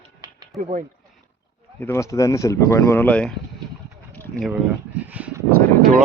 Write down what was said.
इथं मस्त त्यांनी सेल्फी पॉईंट बनवला आहे. हे बघा थोडा.